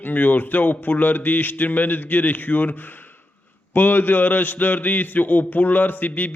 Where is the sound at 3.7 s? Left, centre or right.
Left.